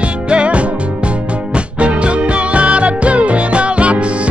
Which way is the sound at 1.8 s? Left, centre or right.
Right.